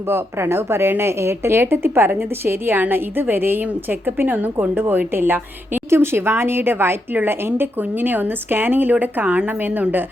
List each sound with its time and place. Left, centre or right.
0.1 s a woman's voice: right
9.2 s a woman's voice: centre
9.5 s a woman's voice: right